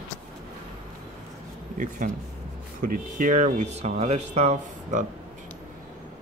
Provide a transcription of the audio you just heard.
You can put it here with some other stuff that.